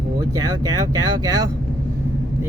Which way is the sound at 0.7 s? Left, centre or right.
Centre.